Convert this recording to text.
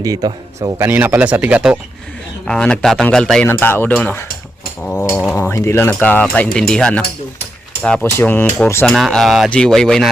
Dito. So kanina pala sa Tigato, nagtatanggal tayo ng tao doon, no? Oh, hindi lang nagkakaintindihan, no? Tapos yung kursa na GYY.